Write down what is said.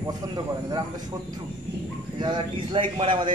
পছন্দ করে না, যারা আমাদের শত্রু, যারা ডিসলাইক মারে আমাদের।